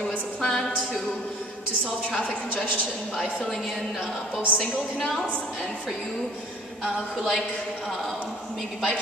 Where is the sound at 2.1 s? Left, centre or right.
Left.